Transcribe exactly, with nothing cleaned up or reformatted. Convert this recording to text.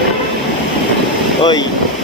Oy.